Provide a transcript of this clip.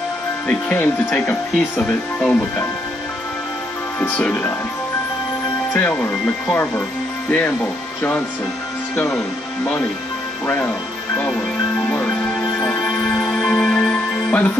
They came to take a piece of it home with them. And so did I. Taylor, McCarver, Gamble, Johnson, Stone, Money, Brown, Bowen, Lurch, By the